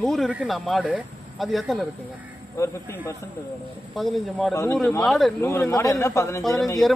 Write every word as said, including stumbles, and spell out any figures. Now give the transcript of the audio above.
நூறு இருக்கு நான் மாடு, அது எத்தனை இருக்குங்க? ஒரு ஃபிஃப்டீன் பர்சன்ட் பதினஞ்சு மாடு. நூறு மாடு, நூறு மாடு இருந்தா பதினஞ்சு.